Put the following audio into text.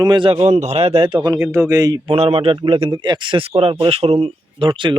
শোরুমে যখন ধরায় দেয় তখন কিন্তু এই বোনার মাডগার্ডগুলো কিন্তু অ্যাক্সেস করার পরে শোরুম ধরছিল।